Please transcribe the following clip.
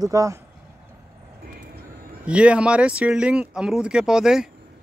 का। ये हमारे सीडलिंग अमरूद के पौधे।